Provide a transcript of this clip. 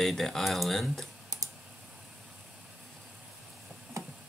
The island.